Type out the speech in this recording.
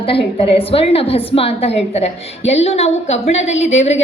ಅಂತ ಹೇಳ್ತಾರೆ, ಸ್ವರ್ಣ ಭಸ್ಮ ಅಂತ ಹೇಳ್ತಾರೆ. ಎಲ್ಲೂ ನಾವು ಕಬ್ಬಣದಲ್ಲಿ ದೇವರಿಗೆ.